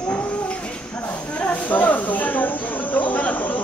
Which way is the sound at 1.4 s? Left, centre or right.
Left.